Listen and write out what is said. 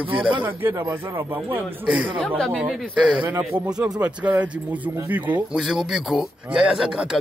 Bana Geda baza na bango ya misusu baza na bango, mais na promotion biso batikala neti Muzungu Biko. Muzungu Biko yaya aza kaka.